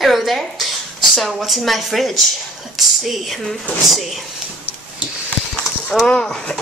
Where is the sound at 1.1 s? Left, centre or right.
Centre.